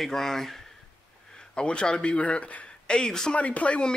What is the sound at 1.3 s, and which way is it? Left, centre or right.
A man's voice, centre.